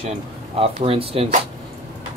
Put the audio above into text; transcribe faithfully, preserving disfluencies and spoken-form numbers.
Uh, for instance,